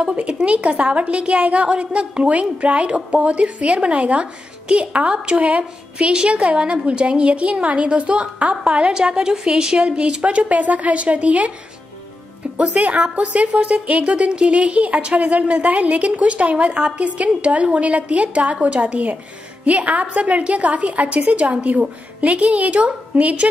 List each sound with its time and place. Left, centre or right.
0.0 s a woman's voice: right
2.2 s a woman's voice: right
9.8 s a woman's voice: right
12.5 s a woman's voice: right